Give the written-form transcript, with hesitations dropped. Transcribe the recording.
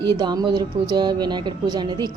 ఈ దామోదర పూజ, వినాయకుడి పూజ అనేది.